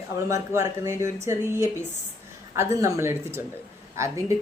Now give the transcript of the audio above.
അവളുമാർക്ക് വറക്കുന്നതിന്റെ ഒരു ചെറിയ പീസ് അതും നമ്മൾ എടുത്തിട്ടുണ്ട്. അതിന്റെ.